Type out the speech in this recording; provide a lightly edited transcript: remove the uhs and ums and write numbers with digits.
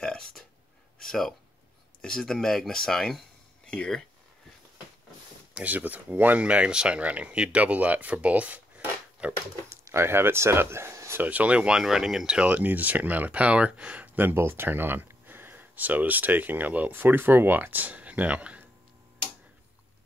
Test. So this is the MagnaSine here. This is with one MagnaSine running. You double that for both. I have it set up so it's only one running until it needs a certain amount of power, then both turn on. So it's taking about 44 watts. Now,